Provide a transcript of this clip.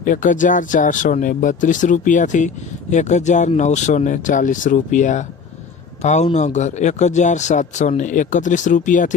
1432 રૂપિયાથી 1940 રૂપિયા. ભાવનગર 1731 રૂપિયાથી.